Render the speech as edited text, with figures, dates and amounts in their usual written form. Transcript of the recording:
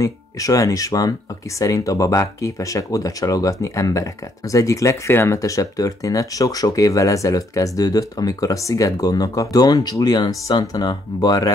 És olyan is van, aki szerint a babák képesek odacsalogatni embereket. Az egyik legfélelmetesebb történet sok-sok évvel ezelőtt kezdődött, amikor a sziget gondnoka Don Julian Santana Barrera.